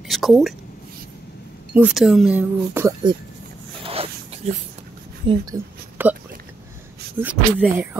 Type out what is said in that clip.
It's called Move to the Republic. To the Republic. Move to there.